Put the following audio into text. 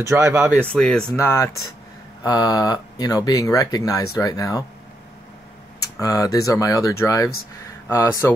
The drive obviously is not, being recognized right now. These are my other drives. So